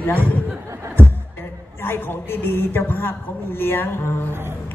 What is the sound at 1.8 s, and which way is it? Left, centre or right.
A woman's voice, left.